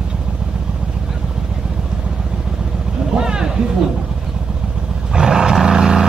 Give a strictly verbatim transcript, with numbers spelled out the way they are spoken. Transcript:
En wat gaat dit worden?